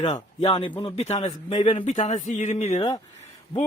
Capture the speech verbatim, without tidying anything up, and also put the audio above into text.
Yani bunu bir tanesi, meyvenin bir tanesi yirmi lira. Bu